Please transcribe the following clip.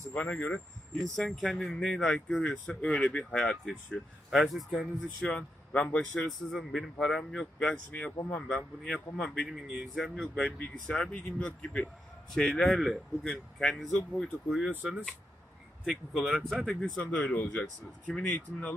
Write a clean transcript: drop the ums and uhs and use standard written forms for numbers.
Bana göre insan kendini neye layık görüyorsa öyle bir hayat yaşıyor. Eğer siz kendinizi şu an ben başarısızım, benim param yok, ben şunu yapamam, ben bunu yapamam, benim İngilizcem yok, benim bilgisayar bilgim yok gibi şeylerle bugün kendinizi o boyuta koyuyorsanız teknik olarak zaten gün sonunda öyle olacaksınız. Kimin eğitimini